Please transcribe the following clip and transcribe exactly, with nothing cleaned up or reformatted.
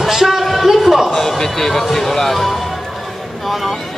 Charles Leclerc. Obiettivi particolari? No, no.